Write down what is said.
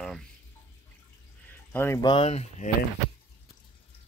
Honey bun and.